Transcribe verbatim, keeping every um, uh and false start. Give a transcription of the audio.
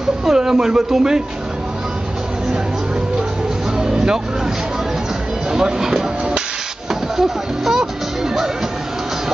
Oh là là, moi elle va tomber. Non.